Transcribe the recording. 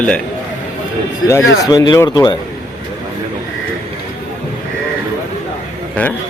അല്ലേ? ഇത് അഡ്ജസ്റ്റ്മെന്റിന് കൊടുത്തൂടെ? ഏ?